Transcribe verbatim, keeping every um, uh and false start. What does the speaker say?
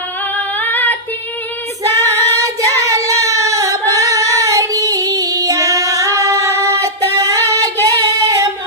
साजल बरिया।